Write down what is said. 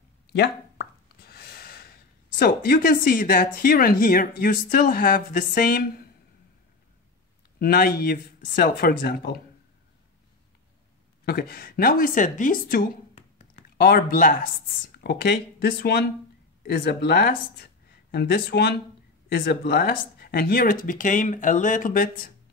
Yeah? So you can see that here and here you still have the same naive cell, for example. Okay, now we said these two are blasts, okay? This one is a blast and this one is a blast, and here it became a little bit